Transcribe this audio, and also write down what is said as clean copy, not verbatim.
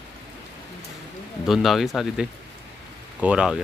धुंध आ गई सारी, देख कोहरा आ गया।